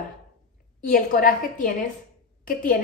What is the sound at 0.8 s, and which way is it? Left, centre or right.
A woman's voice, left.